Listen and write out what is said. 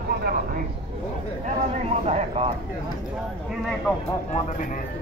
Quando ela vem, ela nem manda recado e nem tampouco manda bilhete.